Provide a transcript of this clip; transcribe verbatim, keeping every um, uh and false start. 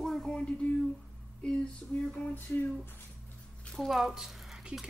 What we're going to do is we are going to pull out keycap.